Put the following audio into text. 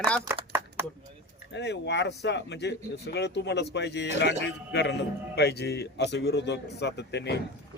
नाही, वारसा म्हणजे सगळं तुम्हालाच पाहिजे, लांडरी घराणं पाहिजे असं विरोधक सातत्याने.